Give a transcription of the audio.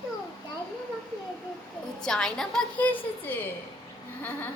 ও China পাখি এসেছে।